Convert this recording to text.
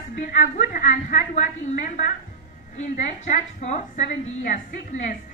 Been a good and hardworking member in the church for 70 years. Sickness.